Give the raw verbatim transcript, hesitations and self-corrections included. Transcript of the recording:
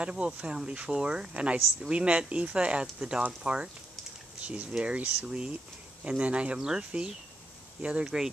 Had a wolfhound before, and I, we met Aoife at the dog park. She's very sweet. And then I have Murphy, the other great.